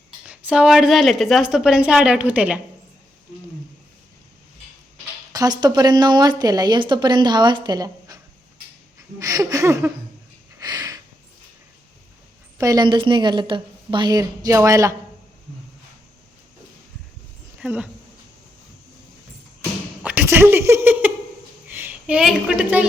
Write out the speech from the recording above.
8:15 झाले ते जास्त तोपर्यंत 8:30 होतेल्या. खास तोपर्यंत 9 वाजतेला, यस तोपर्यंत 10 वाजतेला. पहिल्यांदाच निघालं तर बाहेर जेवायला. थांबा. कुठं चालली? ए, कुठं चालली?